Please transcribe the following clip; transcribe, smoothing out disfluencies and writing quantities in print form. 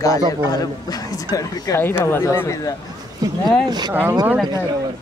सही बाबा। नहीं।